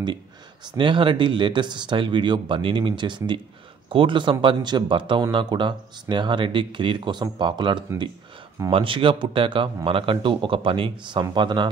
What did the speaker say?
Sneha Reddy latest style video బన్నీని మించేసింది. కోట్లు సంపాదించే భర్త ఉన్నా కూడా స్నేహారెడ్డి కెరీర్ కోసం పాకులాడుతుంది. మనిషిగా పుట్టాక మనకంటూ ఒక పని, సంపాదన.